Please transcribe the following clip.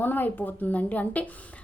అయిపోతుందండి. అంటే